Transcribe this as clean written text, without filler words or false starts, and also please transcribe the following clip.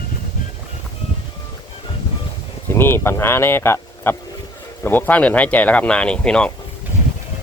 สิมีปัญหาแน่กับระบบทางเดินหายใจแล้วครับนานี่พี่น้อง